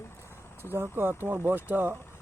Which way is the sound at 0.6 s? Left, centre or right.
Right.